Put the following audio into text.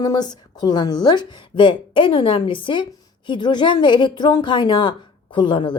Kullanılır ve en önemlisi hidrojen ve elektron kaynağı kullanılır.